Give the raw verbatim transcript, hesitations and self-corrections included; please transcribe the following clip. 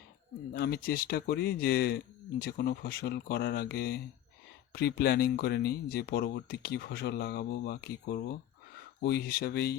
আমি চেষ্টা করি যে যে কোনো ফসল করার আগে প্রি প্ল্যানিং করে নিই যে পরবর্তী কী ফসল লাগাবো বা কী করবো, ওই হিসাবেই।